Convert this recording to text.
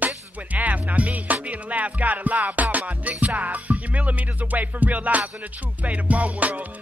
This is when asked, not me, being the last guy to lie about my dick size. You're millimeters away from realizing the true fate of our world.